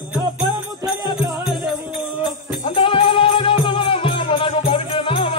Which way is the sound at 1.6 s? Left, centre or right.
Centre.